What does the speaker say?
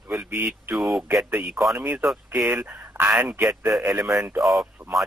Will be to get the economies of scale and get the element of margin.